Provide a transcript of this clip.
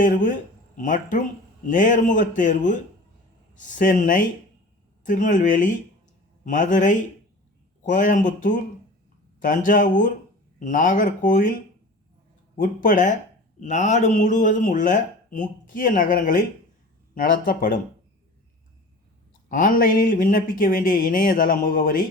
தேர்வு மற்றும் நேர்முகத் தேர்வு சென்னை, திருநெல்வேலி, மதுரை, கோயம்புத்தூர், தஞ்சாவூர், நாகர்கோவில் உட்பட நாடு முழுவதும் உள்ள முக்கிய நகரங்களில் நடத்தப்படும். ஆன்லைனில் விண்ணப்பிக்க வேண்டிய இணையதள முகவரி.